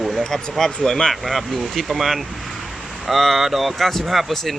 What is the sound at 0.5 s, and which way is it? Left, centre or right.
Speech, centre.